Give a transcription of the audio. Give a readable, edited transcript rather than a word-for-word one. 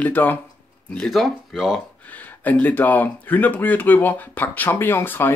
Liter? Ein Liter? Ja. Ein Liter Hühnerbrühe drüber, packt Champignons rein.